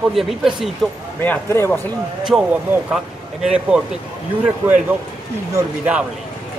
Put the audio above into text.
Por 10.000 pesitos me atrevo a hacer un show a Moca en el deporte y un recuerdo inolvidable.